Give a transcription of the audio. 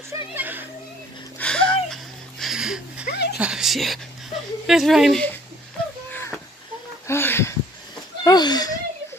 Oh shit. It's raining. Oh. Oh.